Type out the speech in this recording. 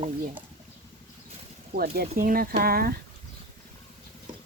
ละเอียด ขวดอย่าทิ้งนะคะ